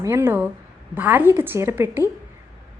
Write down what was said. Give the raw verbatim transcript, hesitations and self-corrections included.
సమయంలో భార్యకి చీర పెట్టి.